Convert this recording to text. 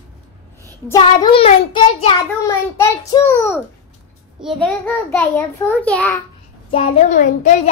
जादू मंत्र, जादू मंत्र छू, ये देखो गायब हो गया। जादू मंत्र।